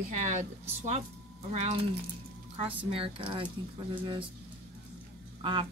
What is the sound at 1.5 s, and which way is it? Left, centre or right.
A woman's voice, right.